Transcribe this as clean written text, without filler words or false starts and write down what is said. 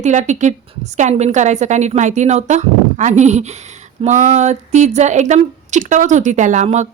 तिला ticket scan बिन करायचं काय नीट माहिती नव्हतं आणि मग ती जर एकदम चिकटवत होती त्याला मग.